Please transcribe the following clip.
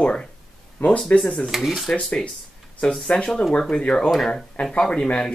4. Most businesses lease their space, so it's essential to work with your owner and property manager.